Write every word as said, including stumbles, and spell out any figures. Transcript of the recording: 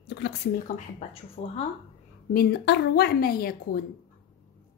دوك نقسم لكم حبه تشوفوها، من أروع ما يكون.